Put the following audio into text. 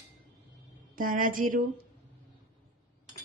ધાણા જીરું.